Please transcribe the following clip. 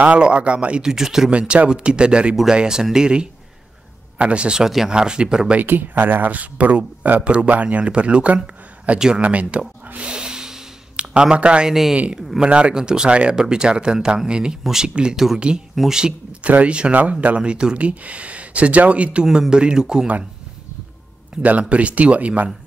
Kalau agama itu justru mencabut kita dari budaya sendiri, ada sesuatu yang harus diperbaiki, ada harus perubahan yang diperlukan, aggiornamento. Maka ini menarik untuk saya berbicara tentang ini, musik liturgi, musik tradisional dalam liturgi, sejauh itu memberi dukungan dalam peristiwa iman.